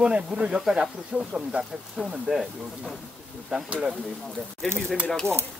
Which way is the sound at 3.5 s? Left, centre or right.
Right.